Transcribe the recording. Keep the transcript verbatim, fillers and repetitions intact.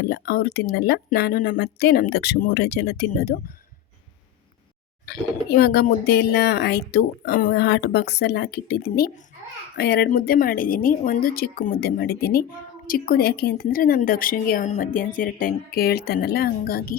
ಅವರು ತಿನ್ನಲ್ಲ. ನಾನು, ನಮ್ಮ ಅತ್ತೆ, ನಮ್ಮ ದಕ್ಷ ಮೂರೇ ಜನ ತಿನ್ನೋದು. ಇವಾಗ ಮುದ್ದೆ ಎಲ್ಲ ಆಯಿತು. ಹಾಟ್ ಬಾಕ್ಸಲ್ಲಿ ಹಾಕಿಟ್ಟಿದ್ದೀನಿ. ಎರಡು ಮುದ್ದೆ ಮಾಡಿದ್ದೀನಿ, ಒಂದು ಚಿಕ್ಕ ಮುದ್ದೆ ಮಾಡಿದ್ದೀನಿ. ಚಿಕ್ಕದು ಯಾಕೆ ಅಂತಂದರೆ ನಮ್ಮ ದಕ್ಷಂಗೆ ಅವನು ಮಧ್ಯಾಹ್ನ ಸೇರೋ ಟೈಮ್ ಕೇಳ್ತಾನಲ್ಲ, ಹಂಗಾಗಿ.